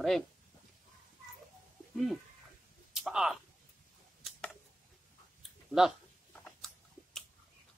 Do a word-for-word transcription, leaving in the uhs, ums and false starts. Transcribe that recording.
Re. Hmm. Ah. Pedas.